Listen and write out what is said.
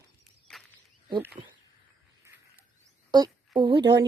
อึ๊บ เอ้ย โอ้ย ดอกนี้